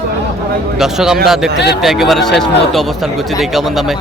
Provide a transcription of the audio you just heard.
দর্শক, আমরা দেখতে দেখতে একেবারে শেষ মুহূর্তে অবস্থান করছি। দেখি কেমন দামে।